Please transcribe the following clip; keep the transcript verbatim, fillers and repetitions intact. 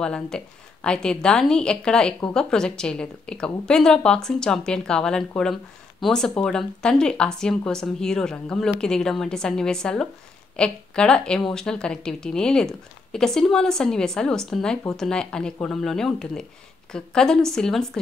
అంతే. అయితే దాన్ని ఎక్కడా ఎక్కువగా ప్రొజెక్ట్ చేయలేదు. ఇక ఉపేంద్ర బాక్సింగ్ ఛాంపియన్ కావాలనుకోవడం, మోసపోవడం, తండ్రి ఆశయం కోసం హీరో రంగంలోకి దిగడం వంటి సన్నివేశాల్లో ఎక్కడ ఎమోషనల్ కనెక్టివిటీనే లేదు. ఇక సినిమాలో సన్నివేశాలు వస్తున్నాయి పోతున్నాయి అనే కోణంలోనే ఉంటుంది. ఇక కథను సిల్వన్.